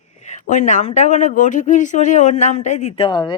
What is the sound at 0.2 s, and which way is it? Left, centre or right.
Speech, left.